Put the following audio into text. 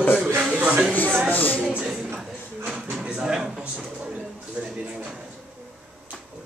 Is that not possible? Because then it'd be an overhead.